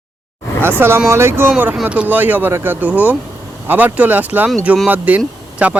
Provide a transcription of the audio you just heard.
আসসালামু আলাইকুম রহমতুল্লাহি বারাকাতুহু। আবার চলে আসলাম জুম্মার দিন। চাপা।